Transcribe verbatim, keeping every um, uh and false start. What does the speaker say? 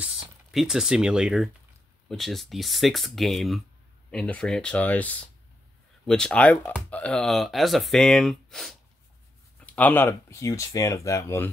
Pizza Simulator, which is the sixth game in the franchise, which I, uh, as a fan, I'm not a huge fan of that one.